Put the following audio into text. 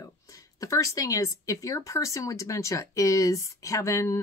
The first thing is, if your person with dementia is having